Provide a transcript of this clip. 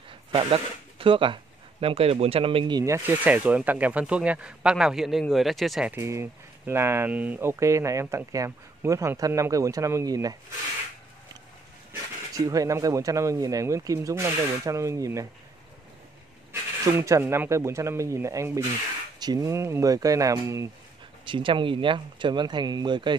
Phạm Đắc Thước à, 5 cây là 450.000 nhé. Chia sẻ rồi em tặng kèm phân thuốc nhé. Bác nào hiện lên người đã chia sẻ thì là ok này, em tặng kèm. Nguyễn Hoàng Thân 5 cây 450.000 này. Chị Huệ 5 cây 450.000 này. Nguyễn Kim Dũng 5 cây 450.000 này. Trung Trần 5 cây 450.000 này. Anh Bình 9 10 cây là 900.000 nhé. Trần Văn Thành 10 cây.